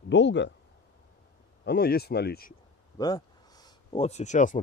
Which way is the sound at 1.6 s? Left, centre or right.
Left.